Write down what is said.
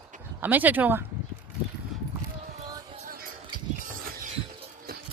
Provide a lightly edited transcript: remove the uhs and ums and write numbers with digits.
가만히 있어, 초롱아.